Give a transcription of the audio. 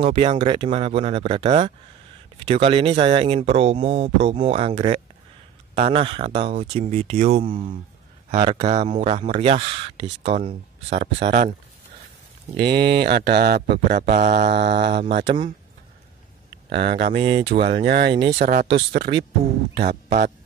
Hobi anggrek dimanapun Anda berada. Di video kali ini saya ingin promo anggrek tanah atau Cymbidium, harga murah meriah, diskon besar-besaran. Ini ada beberapa macam. Nah, kami jualnya ini 100.000 dapat